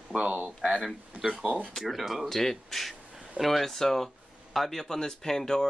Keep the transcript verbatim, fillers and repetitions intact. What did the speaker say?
Well, add him to the call. You're the host. Did. Anyway, so I be up on this Pandora.